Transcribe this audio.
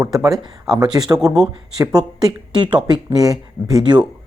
করতে পারে। আমরা চেষ্টা করব সে প্রত্যেকটি টপিক নিয়ে ভিডিও।